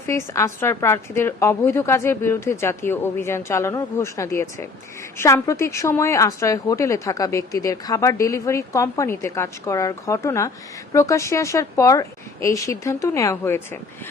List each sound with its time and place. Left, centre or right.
0.0 s a woman's voice: centre